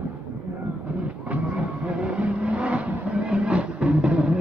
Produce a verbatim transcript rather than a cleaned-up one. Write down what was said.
(no speech)